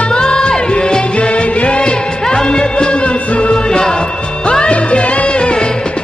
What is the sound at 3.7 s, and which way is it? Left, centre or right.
Music, left.